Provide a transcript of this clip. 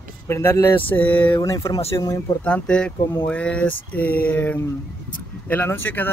Brindarles una información muy importante como es el anuncio que da.